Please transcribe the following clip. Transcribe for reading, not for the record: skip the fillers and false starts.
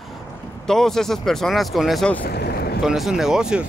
Todas esas personas con esos negocios.